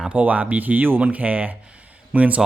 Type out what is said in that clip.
เพราะว่า BTU มันแค่12,000